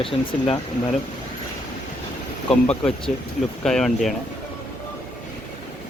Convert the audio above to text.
ഇല്ല, എന്നാലും കൊമ്പൊക്കെ വെച്ച് ലുക്കായ വണ്ടിയാണ്.